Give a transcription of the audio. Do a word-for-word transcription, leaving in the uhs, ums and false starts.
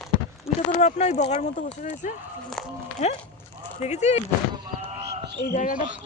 ওইটা তোর বাপ না ওই বগার মতো বসে রয়েছে। হ্যাঁ, দেখেছি এই জায়গাটা।